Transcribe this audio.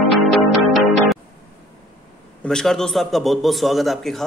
नमस्कार दोस्तों, आपका बहुत बहुत स्वागत है आपके खास।